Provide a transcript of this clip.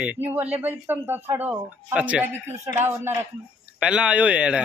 New बोले, भाई तुम तो सड़ो, हमने भी क्यों सड़ाओ नरक में। पहला आयो है।